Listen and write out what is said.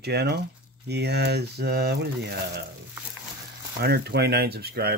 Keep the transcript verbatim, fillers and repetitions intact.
Channel. He has, uh, what does he have? one hundred twenty-nine subscribers.